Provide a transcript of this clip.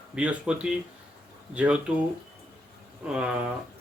বৃহস্পতি যেহেতু